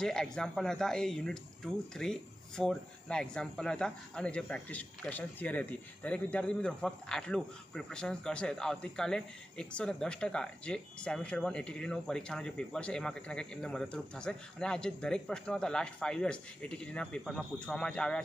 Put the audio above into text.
જે એક્ઝામ્પલ હતા એ unit 2, 3, 4ના example હતા અને જે practice question theory હતી. દરેક વિદ્યાર્થી મિત્રો ફક્ત આટલું પ્રિપરેશન કરશે તો આવતીકાલે 110% જે સેમિસ્ટર 1 એટીકેટીનો પરીક્ષાનો જે પેપર છે એમાં કંઈક ને કંઈક એમને મદદરૂપ થશે. અને આ જે દરેક પ્રશ્નો હતા લાસ્ટ 5 યર્સ એટીકેટીના પેપરમાં પૂછવામાં જ આવ્યા.